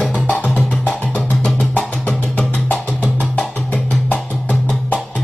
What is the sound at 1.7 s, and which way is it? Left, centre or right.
Music, left.